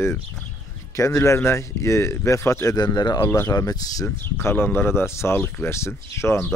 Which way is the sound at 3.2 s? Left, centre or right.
Left.